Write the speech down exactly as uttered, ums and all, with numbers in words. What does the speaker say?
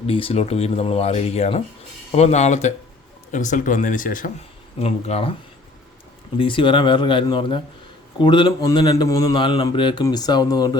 D സിയിലോട്ട് വീണ്ടും നമ്മൾ മാറിയിരിക്കുകയാണ്. അപ്പോൾ നാളത്തെ റിസൾട്ട് വന്നതിന് ശേഷം നമുക്ക് കാണാം. ഡി സി വരാൻ വേറൊരു കാര്യം എന്ന് പറഞ്ഞാൽ, കൂടുതലും ഒന്ന്, രണ്ട്, മൂന്ന്, നാല് നമ്പറുകൾക്ക് മിസ്സാവുന്നതുകൊണ്ട്.